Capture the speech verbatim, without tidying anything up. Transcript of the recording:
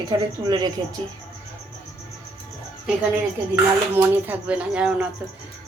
এখানে তুলে রেখেছি, এখানে রেখে দিই, নাহলে মনে থাকবে না, জানো না তো।